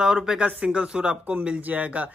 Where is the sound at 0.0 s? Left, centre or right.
Centre.